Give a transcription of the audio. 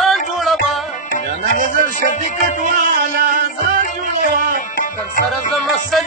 جوړوه. جانانه زر شفیع کټواله ځان جوړوه. در سره زما.